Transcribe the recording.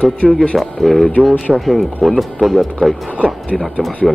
途中下車、乗車変更の取り扱い不可ってなってますよ。